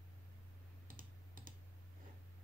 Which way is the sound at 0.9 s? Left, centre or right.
Right.